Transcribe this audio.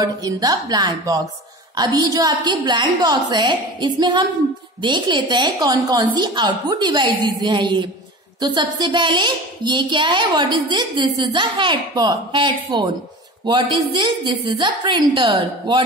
In the blank box. अब ये जो आपके ब्लैंक बॉक्स है, इसमें हम देख लेते हैं कौन कौन सी आउटपुट डिवाइसेस हैं ये। तो सबसे पहले ये क्या है? What is this? This is a headphone. What is this? This is a printer. What